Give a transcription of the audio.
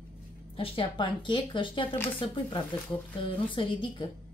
Ăștia panchec, ăștia trebuie să pui praf de copt, că nu se ridică.